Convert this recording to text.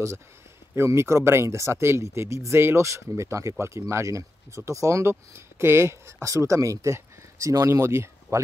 È un micro brand satellite di Zelos, vi metto anche qualche immagine in sottofondo, che è assolutamente sinonimo di qualità.